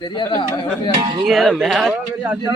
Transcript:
நீங்க மேல.